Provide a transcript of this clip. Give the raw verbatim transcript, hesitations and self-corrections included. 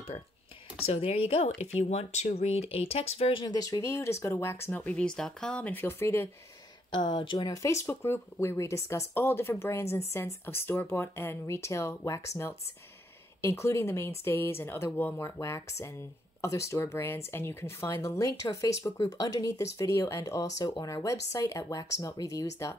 So there you go. If you want to read a text version of this review, just go to wax melt reviews dot com and feel free to uh, join our Facebook group where we discuss all different brands and scents of store-bought and retail wax melts, including the Mainstays and other Walmart wax and other store brands. And you can find the link to our Facebook group underneath this video and also on our website at wax melt reviews dot com.